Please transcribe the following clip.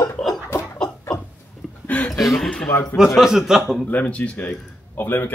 Even goed gemaakt voor twee. Wat was het dan? Lemon cheesecake. Of lemon.